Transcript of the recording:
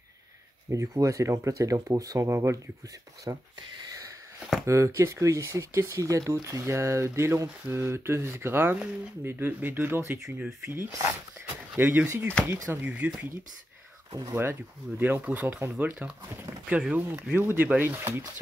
Mais du coup, ouais, ces lampes-là, c'est des lampes au 120 volts, du coup, c'est pour ça. Qu'est-ce qu'il y a d'autre? Il y a des lampes Tungsram, mais dedans c'est une Philips. Il y a aussi du Philips, hein, du vieux Philips. Donc voilà, du coup, des lampes au 130 volts. Hein. Puis je vais vous déballer une Philips.